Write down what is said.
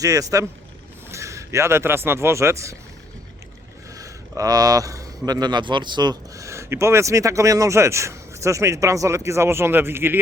Gdzie jestem? Jadę teraz na dworzec. A, będę na dworcu. I powiedz mi taką jedną rzecz. Chcesz mieć bransoletki założone w Wigilię?